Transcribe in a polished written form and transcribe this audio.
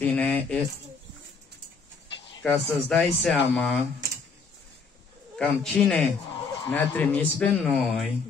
Tine, ca să-ți dai seama cam cine ne-a trimis pe noi.